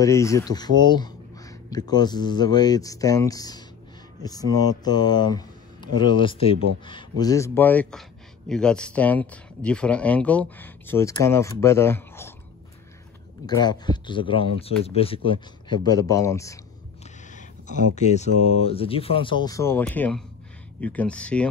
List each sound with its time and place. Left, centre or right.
0.0 s speech: centre
13.5 s speech: centre
17.4 s a sound: left
17.9 s speech: left; by 21.5 s centre